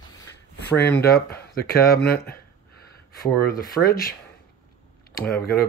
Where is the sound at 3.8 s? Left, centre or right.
Left.